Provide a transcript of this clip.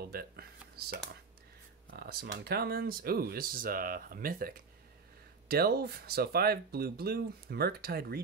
Bit. So, some uncommons. Ooh, this is a mythic. Delve, so 5 blue blue, Murktide